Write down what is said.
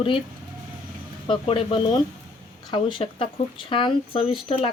पकोडे बनवून खाऊ शकता. खूप छान चविष्ट.